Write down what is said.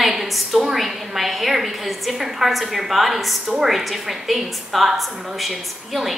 I've been storing in my hair, because different parts of your body store different things, thoughts, emotions, feelings.